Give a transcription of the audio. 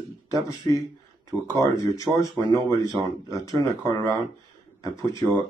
Tapestry to a card of your choice when nobody's on. Turn that card around and put your